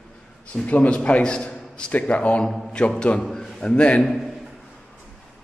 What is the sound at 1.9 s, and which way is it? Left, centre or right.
A man's voice, left.